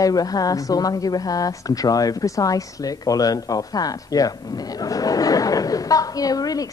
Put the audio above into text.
No rehearsal, nothing to rehearse. Contrived. Precise. Slick. Or learned. Off. Pat. Yeah. But, you know, we're really